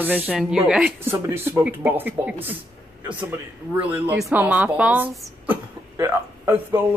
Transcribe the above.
Television, you guys. Somebody smoked mothballs. Somebody really loved You smell mothballs? Yeah, I smell.